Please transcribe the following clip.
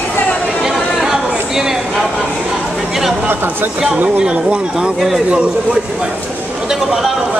Me tiene obstinado, me tiene No tan cerca, si no, cuando lo cojan, te van a coger aquí. No tengo palabras.